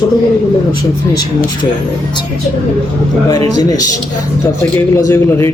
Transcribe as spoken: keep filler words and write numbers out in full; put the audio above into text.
ছোটো বড়গুলো সবসময় ফিনিশিং নষ্ট হয়ে যায়, বুঝছেন? বাইরের জিনিস, তার থেকে এগুলো যেগুলো রেডি।